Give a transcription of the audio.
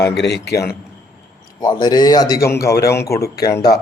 ആഗ്രഹിക്കുകയാണ്. വളരെയധികം ഗൗരവം കൊടുക്കേണ്ട.